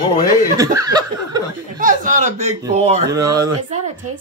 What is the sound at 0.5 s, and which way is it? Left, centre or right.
Speech, centre.